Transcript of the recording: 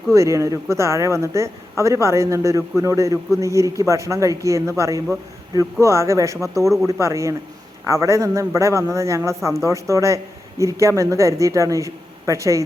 രുക്കു വരികയാണ്. രുക്കു താഴെ വന്നിട്ട് അവർ പറയുന്നുണ്ട് രുക്കുവിനോട്, രുക്കു നീ ഇരിക്ക്, ഭക്ഷണം കഴിക്കുക എന്ന് പറയുമ്പോൾ രുക്കു ആകെ വിഷമത്തോടു കൂടി പറയുകയാണ്, അവിടെ നിന്ന് ഇവിടെ വന്നത് ഞങ്ങളെ സന്തോഷത്തോടെ ഇരിക്കാമെന്ന് കരുതിയിട്ടാണ്, പക്ഷേ.